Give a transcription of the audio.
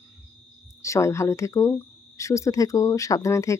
সবাই ভালো থেকো, সুস্থ থেকো, সাবধানে থেকো।